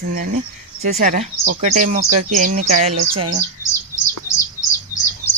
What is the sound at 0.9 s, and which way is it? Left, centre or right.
Speech, centre.